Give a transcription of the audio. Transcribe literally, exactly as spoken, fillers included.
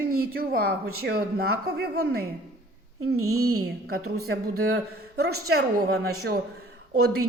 Зверніть увагу, чи однакові вони? Ні, Катруся буде розчарована, що один.